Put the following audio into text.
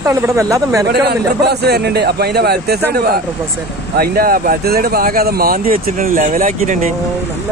ഇവിടെ വല്ലാതെ മെനക്കെടുന്നില്ല. അണ്ടർപാസ് വരുന്നുണ്ട്. അപ്പൊ അതിന്റെ വലത്തേ സൈഡ് ഭാഗം അത് മാന്തി വെച്ചിട്ടുണ്ട്, ലെവലാക്കിയിട്ടുണ്ട്. നല്ല.